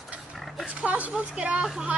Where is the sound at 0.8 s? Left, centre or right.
Right.